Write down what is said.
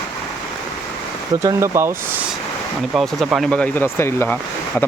प्रचंड पाऊस आणि पावसाचं पाणी बघा इथं रस्त्यावर इल्ला हा. आता.